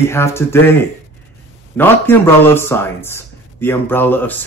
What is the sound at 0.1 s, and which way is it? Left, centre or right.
Speech, centre.